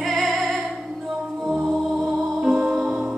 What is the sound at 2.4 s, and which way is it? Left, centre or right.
Music, centre.